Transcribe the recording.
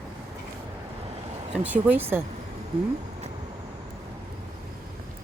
좀 쉬고 있어. 응?